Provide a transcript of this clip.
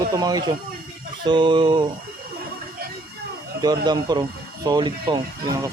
Ito mga guys, oh. So Jordan Pro, solid pa oh. Yung naka